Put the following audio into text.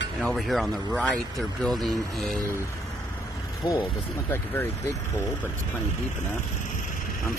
And over here on the right, they're building a pool. Doesn't look like a very big pool, but it's plenty deep enough. I'm